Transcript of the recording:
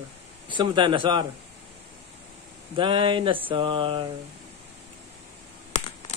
Gusto mo dinosaur? Dinosaur.